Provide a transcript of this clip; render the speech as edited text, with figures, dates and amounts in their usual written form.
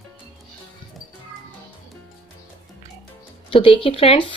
तो देखिए फ्रेंड्स,